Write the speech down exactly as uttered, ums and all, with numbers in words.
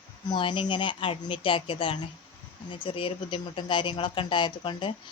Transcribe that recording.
മോനിങ്ങനെ അഡ്മിറ്റാക്കിയതാണ്. അങ്ങനെ ചെറിയൊരു ബുദ്ധിമുട്ടും കാര്യങ്ങളൊക്കെ ഉണ്ടായത് കൊണ്ട്.